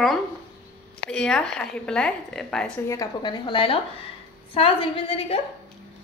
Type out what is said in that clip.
এয়া আহি পেলাই পাইছোহি, কাপোৰ কানি সলাই লওঁ। চাওঁ জিলমিলজনী ক'ত।